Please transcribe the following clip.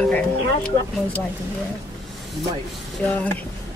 Okay. Most likely, yeah. You might. Yeah.